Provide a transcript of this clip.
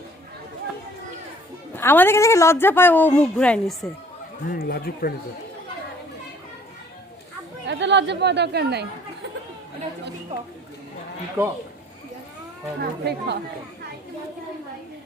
আমাদেরকে দেখে লজ্জা পায়, ও মুখ ঘুরায় নিছে। লাজুক প্রাণী তো। এত লজ্জা পাওয়ার দরকার নাই। পিকক। ঠিক।